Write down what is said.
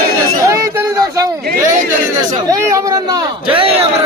జై తెలుగుదేశం, జై తెలుగుదేశం, జై అమరన్న, జై అమర.